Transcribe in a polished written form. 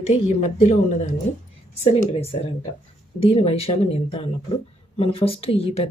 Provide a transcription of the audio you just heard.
అయితే ఈ మధ్యలో ఉన్నదాన్ని సిమెంట్ వేశారంట. దీని వైశాల్యం ఎంత అన్నప్పుడు మనం ఫస్ట్ ఈ పెద్ద